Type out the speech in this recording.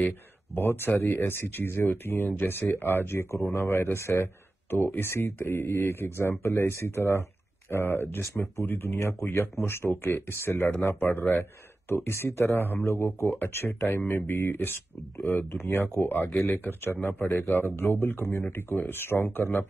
बहुत सारी ऐसी चीज़ें होती हैं, जैसे आज ये कोरोना वायरस है, तो ये एक एग्जांपल है। इसी तरह जिसमें पूरी दुनिया को यकमुश्त होके इससे लड़ना पड़ रहा है, तो इसी तरह हम लोगों को अच्छे टाइम में भी इस दुनिया को आगे लेकर चलना पड़ेगा, ग्लोबल कम्युनिटी को स्ट्रॉन्ग करना।